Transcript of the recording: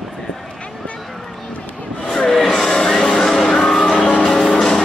I remember when we were here.